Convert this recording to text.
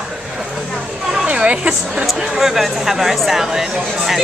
Anyways, we're about to have our salad at